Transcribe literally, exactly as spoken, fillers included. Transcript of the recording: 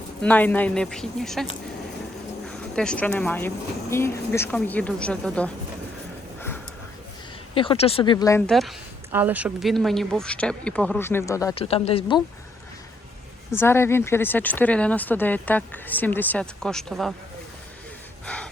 Най-найнеобхідніше те, що немає. І біжком їду вже додому. Я хочу собі блендер, але щоб він мені був ще і погружений в додачу. Там десь був. Зараз він п'ятдесят чотири дев'яносто дев'ять, так сімдесят коштував.